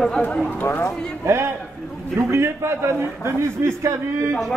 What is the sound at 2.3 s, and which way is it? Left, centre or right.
A man's voice, right.